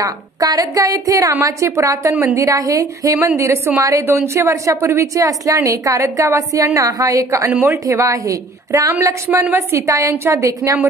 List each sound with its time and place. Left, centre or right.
0.0 s a woman's voice: right